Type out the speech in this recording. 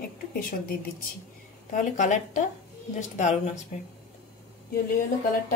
একটু কেশর দিয়ে দিচ্ছি, তাহলে কালারটা জাস্ট দারুণ আসবে। ইয়েলো ইয়েলো কালারটা।